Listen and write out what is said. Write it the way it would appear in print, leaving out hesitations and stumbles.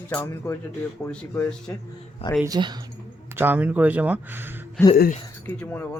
Chowmein করেছে, দিয়ে কৌশিকও এসছে। আর এই যে চাউমিন করেছে মা, কিছু মনে।